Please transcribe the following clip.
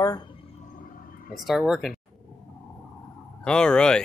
Let's start working. All right.